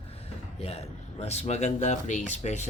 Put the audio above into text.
Yan. Mas maganda play special.